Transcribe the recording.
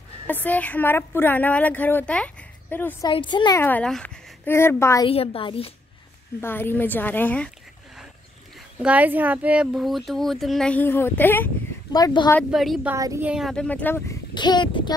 ऐसे हमारा पुराना वाला घर होता है, फिर उस साइड से नया वाला। फिर इधर बारी है, बारी बारी में जा रहे हैं। गाइस यहाँ पे भूत वूत नहीं होते, बट बहुत बड़ी बारी है यहाँ पे, मतलब खेत क्या।